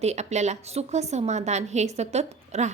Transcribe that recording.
आपल्याला सुख समाधान हे सतत राहते.